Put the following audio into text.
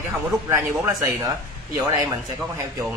Chứ không có rút ra như bốn lá xì nữa. Ví dụ ở đây mình sẽ có con heo chuồng.